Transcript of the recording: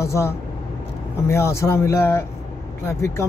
सा हमें आसरा मिला है, ट्रैफिक कम।